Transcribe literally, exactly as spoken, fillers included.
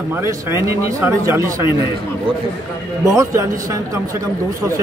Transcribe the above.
हमारे साइन ही नहीं, सारे जाली साइन है, बहुत जाली साइन, कम से कम दो सौ से।